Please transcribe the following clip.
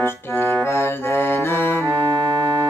पुष्टिवर्धनम्।